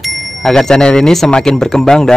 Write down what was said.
agar channel ini semakin berkembang.